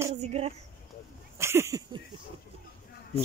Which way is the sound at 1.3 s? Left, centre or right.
Centre.